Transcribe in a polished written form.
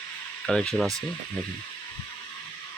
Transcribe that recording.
Collection আছে, দেখেন।